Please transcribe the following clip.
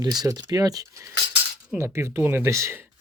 75, на півтони десь.